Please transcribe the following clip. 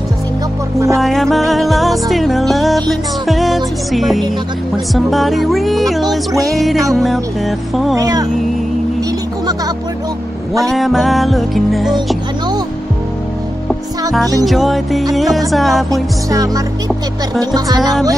Sa Singapore. Why am I lost in a loveless fantasy when somebody real is waiting out there for me? Dili ko maka-afford og Why am I looking at you? Ano? I've enjoyed the years I've wasted, but the time